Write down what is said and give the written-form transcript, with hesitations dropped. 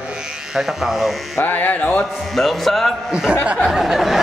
Hết sắp còn luôn. Ê, ê, được. Được sếp.